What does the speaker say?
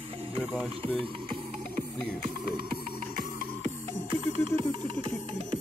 Ribeye steak, deer steak.